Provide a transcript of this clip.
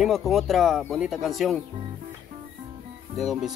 Venimos con otra bonita canción de Don Vicente.